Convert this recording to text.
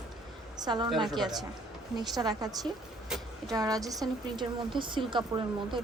সালোয়ার নাকি আছে। নেক্সটটা দেখাচ্ছি, এটা রাজস্থানি প্রিন্টের মধ্যে, সিল্ক কাপড়ের মধ্যে।